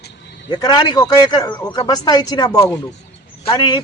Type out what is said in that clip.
ఎకరానికి ఒక బస్తా ఇచ్చినా బాగుండు. కానీ.